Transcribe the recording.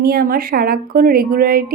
আমার সারাক্ষণ রেগুলারিটি।